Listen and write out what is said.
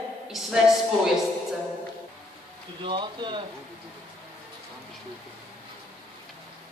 I své spolujezdce. Co děláte?